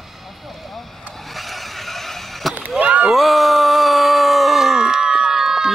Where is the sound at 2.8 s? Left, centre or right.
Right.